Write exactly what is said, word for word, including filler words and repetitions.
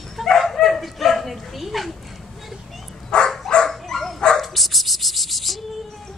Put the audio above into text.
Kom, Νερφή.